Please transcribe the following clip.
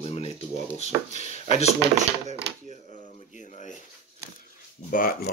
Eliminate the wobble. So I just wanted to share that with you. Again, I bought